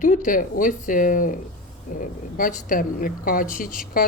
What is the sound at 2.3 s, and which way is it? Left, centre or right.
Speech, left.